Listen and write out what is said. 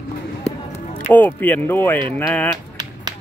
โอ้เปลี่ยนด้วยนะฮะ